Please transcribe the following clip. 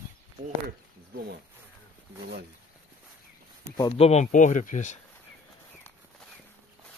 Погреб с дома вылазит. Под домом погреб есть.